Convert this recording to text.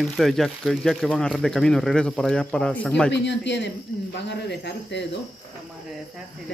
Ustedes ya que van a de camino de regreso para allá, para San Michael. ¿Qué opinión tienen? ¿Van a regresar ustedes dos? Vamos a regresar.